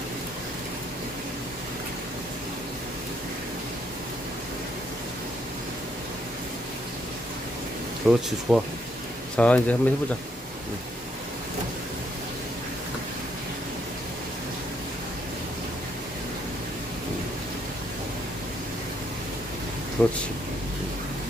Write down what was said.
그렇지, 좋아. 자, 이제 한번 해보자. 응. 그렇지.